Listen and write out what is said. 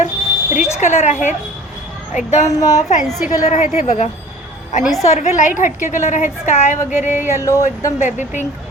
Rich colour आहेत, एकदम fancy colour आहेत हे बघा. आणि सर्व लाईट हटके कलर आहेत, स्काय वगैरे, येलो, एकदम बेबी पिंक.